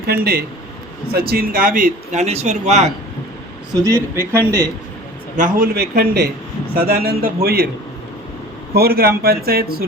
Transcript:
Wekhande, Sachin Gavit, Dnyaneshwar Wagh, Sudhir Wekhande, Rahul Wekhande, Sadanand Bhoir, खोर ग्रामपंचायत.